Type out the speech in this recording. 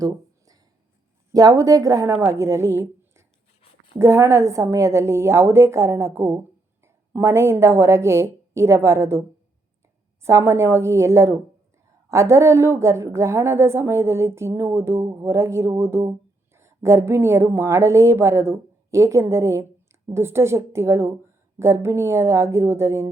ಯಾವುದೇ ಗ್ರಹಣವಾಗಿರಲಿ, ಗ್ರಹಣದ ಸಮಯದಲ್ಲಿ ಯಾವುದೇ ಕಾರಣಕ್ಕೂ ಮನೆಯಿಂದ ಹೊರಗೆ ಇರಬಾರದು. ಸಾಮಾನ್ಯವಾಗಿ ಎಲ್ಲರೂ, ಅದರಲ್ಲೂ ಗ್ರಹಣದ ಸಮಯದಲ್ಲಿ ತಿನ್ನುವುದು, ಹೊರಗಿರುವುದು ಗರ್ಭಿಣಿಯರು ಮಾಡಲೇಬಾರದು. ಏಕೆಂದರೆ ದುಷ್ಟಶಕ್ತಿಗಳು ಗರ್ಭಿಣಿಯರಾಗಿರುವುದರಿಂದ.